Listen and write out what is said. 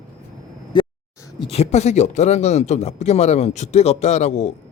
이 계파색이 없다라는 거는 좀 나쁘게 말하면 줏대가 없다라고.